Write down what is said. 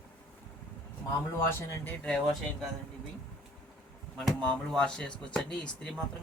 మామూలు వాష్ ఏనండి, dry wash ఏం కాదండి. ఇవి మనకి మామూలు వాష్ చేసుకోవచ్చండి. ఇస్త్రీ మాత్రం.